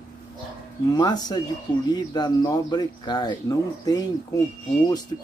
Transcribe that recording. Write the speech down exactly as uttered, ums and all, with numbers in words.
Massa de polir da Nobrecar, não tem composto.